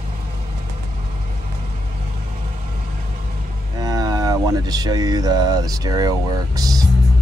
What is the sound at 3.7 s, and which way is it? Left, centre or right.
Speech, centre.